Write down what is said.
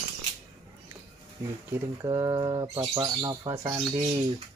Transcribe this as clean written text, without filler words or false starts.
Ini kirim ke Bapak Nova Sandi.